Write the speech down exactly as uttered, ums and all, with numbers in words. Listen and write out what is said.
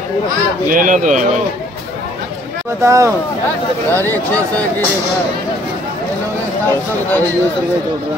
लेना तो है भाई। बताओ। अरे छह सौ की।